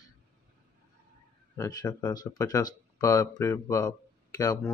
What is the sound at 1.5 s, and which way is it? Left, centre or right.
Speech, centre.